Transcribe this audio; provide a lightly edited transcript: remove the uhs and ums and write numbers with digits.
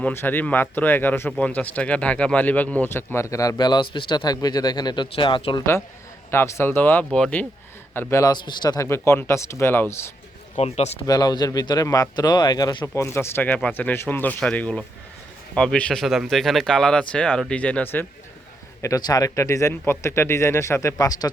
শাড়ি মাত্র 1150 টাকা, ঢাকা মালিবাগ মৌচাক মার্কেট। আর ব্লাউজ পিসটা থাকবে যে দেখেন, এটা হচ্ছে আঁচলটা, টার্সেল দেওয়া বডি, আর ব্লাউজ পিসটা থাকবে contrast blouse. Contrast ব্লাউজের ভিতরে মাত্র 1150 টাকায় পাচ্ছেন এই সুন্দর শাড়িগুলো, অবিশ্বাস্য দাম। তো এখানে কালার আছে, আরও ডিজাইন আছে। এটা হচ্ছে আরেকটা ডিজাইন। প্রত্যেকটা ডিজাইনের সাথে পাঁচটা।